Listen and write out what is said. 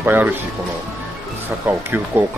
ぱいあるし、この坂を急降下。